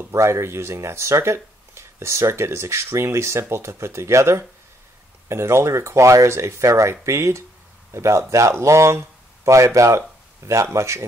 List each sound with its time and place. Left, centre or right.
0.1 s speech: right